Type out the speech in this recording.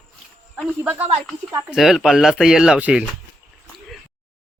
आणि ही बघा बारकीची काकडी. चल, पडलास तर येईल लावशील.